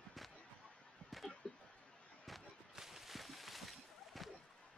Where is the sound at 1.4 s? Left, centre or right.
Centre.